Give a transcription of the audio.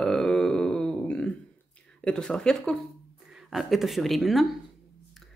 Эту салфетку. Это все временно.